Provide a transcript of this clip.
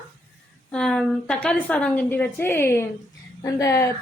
தக்காளி சாதம் கிண்டி வச்சு அந்த.